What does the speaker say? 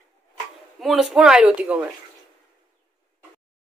3 spoon oil ஊற்றிக்கோங்க.